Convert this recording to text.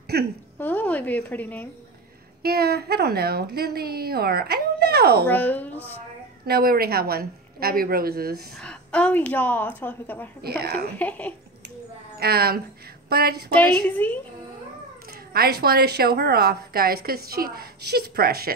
Lily would be a pretty name. Yeah, I don't know. Lily or I don't know. Rose. No, we already have one. Abby Roses. Oh, y'all. I totally forgot about her name. But I just want Daisy. I just want to show her off, guys, because she's precious.